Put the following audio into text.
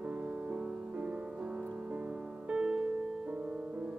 (no speech)